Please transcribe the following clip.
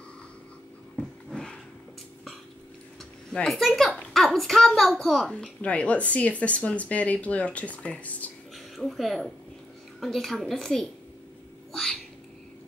Right. I think it was caramel corn. Right, let's see if this one's berry blue or toothpaste. Okay, on the count of three. 1,